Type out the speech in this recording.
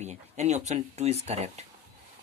है, यानी option 2 is correct.